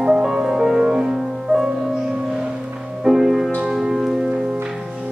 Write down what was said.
(no speech)